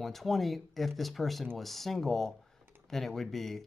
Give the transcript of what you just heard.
120. If this person was single, then it would be